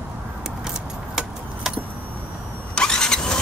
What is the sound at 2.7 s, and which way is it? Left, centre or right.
Vehicle, centre.